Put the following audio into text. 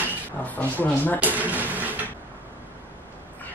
Vaffanculo a me.